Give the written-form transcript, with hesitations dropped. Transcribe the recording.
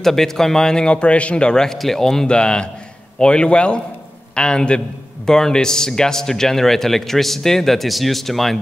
A Bitcoin mining operation directly on the oil well and burn this gas to generate electricity that is used to mine.